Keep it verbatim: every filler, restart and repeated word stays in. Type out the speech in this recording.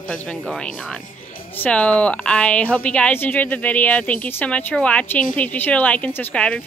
Has been going on. So I hope you guys enjoyed the video. Thank you so much for watching. Please be sure to like and subscribe if